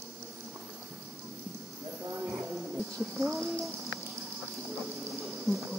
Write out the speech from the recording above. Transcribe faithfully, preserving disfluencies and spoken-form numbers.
Cipolle. Un po'